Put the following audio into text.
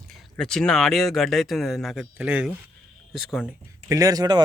ఇక్కడ చిన్న ఆడియో గడ్డ అవుతుంది, అది నాకు తెలియదు, చూసుకోండి. పిల్లర్స్ కూడా.